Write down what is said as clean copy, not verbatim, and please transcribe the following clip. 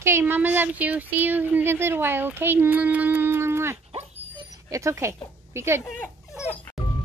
Okay, Mama loves you. See you in a little while, okay? It's okay. Be good.